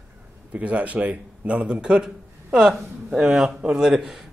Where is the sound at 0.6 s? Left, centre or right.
Right.